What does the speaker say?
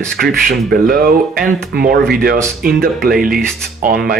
Description below and more videos in the playlists on my